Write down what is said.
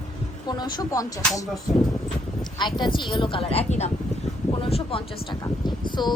1550। 50 টাকা। আরেকটা আছে ইয়েলো কালার, একই দাম 1550 টাকা। সো।